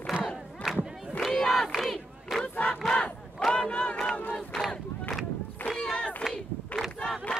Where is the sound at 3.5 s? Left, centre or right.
Left.